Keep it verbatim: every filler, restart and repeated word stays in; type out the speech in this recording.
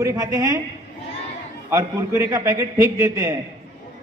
कुरकुरे खाते हैं और कुरकुरे का पैकेट फेंक देते हैं।